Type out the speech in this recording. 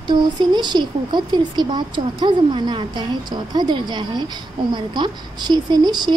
तो सिन शेखूखत, फिर उसके बाद चौथा ज़माना आता है, चौथा दर्जा है उम्र का सिन।